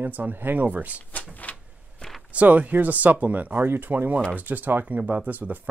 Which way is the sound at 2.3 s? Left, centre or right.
Right.